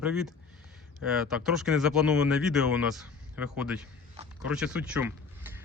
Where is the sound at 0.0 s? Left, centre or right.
Centre.